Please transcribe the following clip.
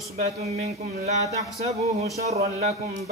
عصبة منكم لا تحسبوه شرا لكم.